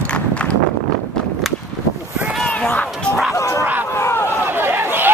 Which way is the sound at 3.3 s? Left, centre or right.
Left.